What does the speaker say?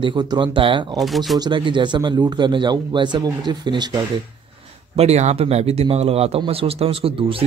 देखो तुरंत आया और वो सोच रहा है कि जैसा मैं लूट करने जाऊँ वैसा वो मुझे फिनिश कर दे। बट यहाँ पे मैं भी दिमाग लगाता हूँ, मैं सोचता हूँ इसको दूसरी।